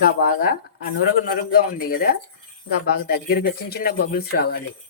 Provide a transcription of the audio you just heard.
ఇంకా బాగా ఆ నురగ నురగగా ఉంది కదా, ఇంకా బాగా దగ్గరగా చిన్న చిన్న బబుల్స్ రావాలి.